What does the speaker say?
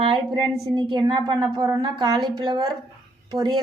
Hi friends, இன்றைக்கி என்ன பண்ண போகிறோன்னா காலிஃப்ளவர் பொரியல்.